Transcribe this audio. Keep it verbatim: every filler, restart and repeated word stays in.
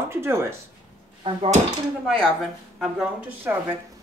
To do is, I'm going to put it in my oven. I'm going to serve it.